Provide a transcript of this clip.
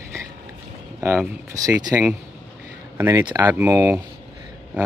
for seating, and they need to add more.